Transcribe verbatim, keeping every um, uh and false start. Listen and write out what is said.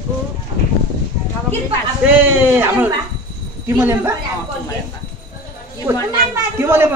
ए हाम्रो टिमलेम्बा टिमलेम्बा।